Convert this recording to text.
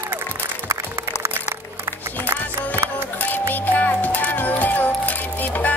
She has a little creepy cat and a little creepy.